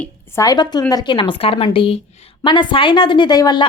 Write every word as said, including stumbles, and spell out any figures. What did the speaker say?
సాయి భక్తులందరికీ నమస్కారం అండి. మన సాయినాథుని దయ వల్ల.